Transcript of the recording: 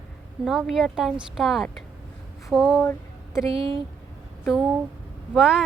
Now your time start. 4, 3, 2, 1.